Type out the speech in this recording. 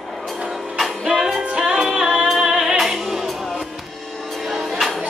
Valentine.